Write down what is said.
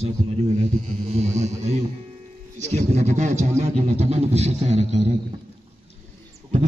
Sababu unajua wilaya yetu tunazungumza maji, kwa hiyo ukisikia kuna kikao cha maji unatamani kufika haraka haraka.